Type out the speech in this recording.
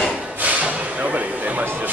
Nobody. They must just.